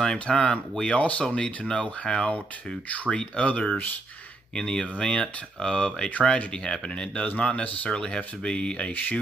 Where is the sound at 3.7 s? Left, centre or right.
Left.